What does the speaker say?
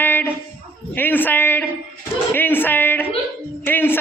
Inside, inside, inside.